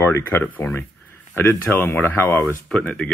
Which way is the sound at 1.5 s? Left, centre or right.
Left.